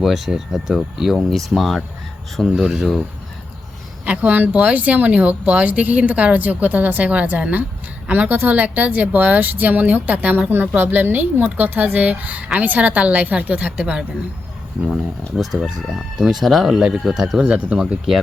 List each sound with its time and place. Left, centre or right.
0.0 s crowing: centre
2.6 s speech: centre
4.0 s a woman's voice: right
15.4 s crowing: centre
17.4 s speech: centre